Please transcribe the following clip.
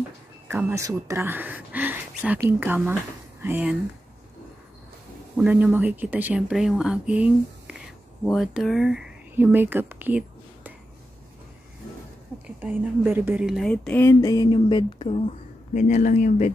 Kama Sutra. Sa aking kama. Ayan. Una nyo makikita syempre yung aking water, yung makeup kit. Okay tayo ng very very light. And ayan yung bed ko. Ganyan lang yung bed.